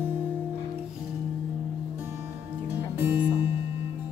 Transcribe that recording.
Do you remember this song?